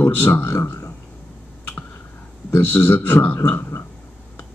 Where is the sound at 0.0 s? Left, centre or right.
Left.